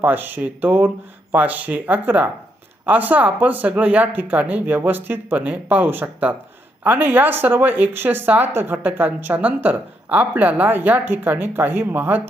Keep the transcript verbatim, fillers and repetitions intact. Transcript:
पाचशे दोन, पाचशे अकरा असं आपण सगळं या ठिकाणी व्यवस्थितपणे पाहू शकतात. आणि या सर्व एकशे सात घटकांच्या नंतर आपल्याला या ठिकाणी काही महत्त्व.